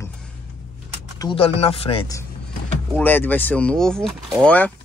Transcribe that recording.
Tudo ali na frente. O LED vai ser o novo, olha.